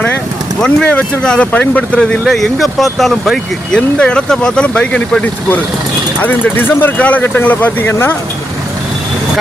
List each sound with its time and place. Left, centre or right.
0.6 s speech: centre
2.2 s speech: centre
3.7 s speech: centre; by 8.1 s left